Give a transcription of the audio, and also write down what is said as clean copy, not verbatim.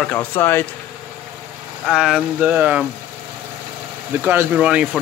Outside, and the car has been running for